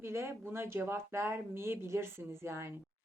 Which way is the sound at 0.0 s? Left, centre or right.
Right.